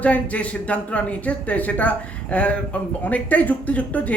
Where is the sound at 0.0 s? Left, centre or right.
Left.